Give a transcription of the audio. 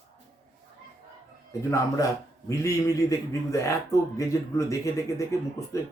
এই জন্য আমরা মিলিয়ে মিলিয়ে দেখি, বিভূতি এত গেজেটগুলো দেখে দেখে দেখে মুখস্থ।